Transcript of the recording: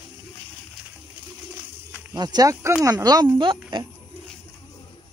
Nah, jagung ana lombok ya.